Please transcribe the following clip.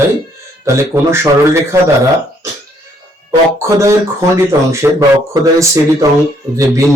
তাহলে কোন সরলরেখা দ্বারা অক্ষদ্বয়ের খণ্ডিত অংশের বা অক্ষদ্বয়ের ছেদিত যে বিন্দু।